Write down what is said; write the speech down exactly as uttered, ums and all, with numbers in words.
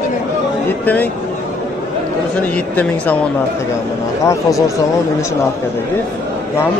Yetti ming. Bunisini yetti ming somon narx qilgan mana. Haft hazor somon bunisi narx qildi. Mana.